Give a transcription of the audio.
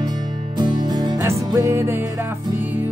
That's the way that I feel.